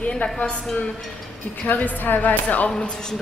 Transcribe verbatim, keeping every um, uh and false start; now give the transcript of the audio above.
Da kosten die Currys teilweise auch nur zwischen